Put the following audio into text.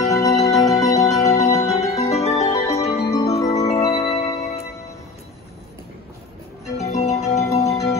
(no speech)